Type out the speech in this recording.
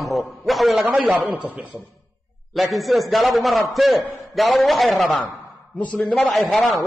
Waxa wey lagama yaabo inuu tasbiixsado. Laakiin sidaas gaaladu ma rabtee, gaaladu waxay rabaan muslimnimada ay rabaan.